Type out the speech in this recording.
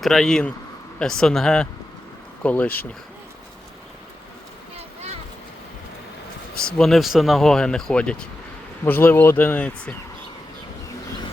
Країн СНГ колишніх. Вони в синагоги не ходять. Можливо, одиниці.